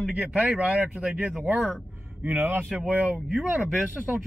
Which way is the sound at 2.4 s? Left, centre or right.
Right.